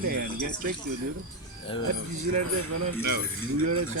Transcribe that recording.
Yani gerçek söylüyorum. Hep dizilerde falan bu yöresel.